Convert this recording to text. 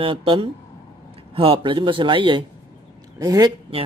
Tính hợp là chúng ta sẽ lấy gì? Lấy hết nha.